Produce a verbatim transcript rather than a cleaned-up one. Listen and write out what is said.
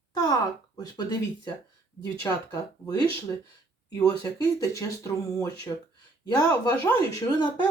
Так, ось подивіться, дівчатка вийшли, і ось який тече струмочок. Я вважаю, що ви, напевно,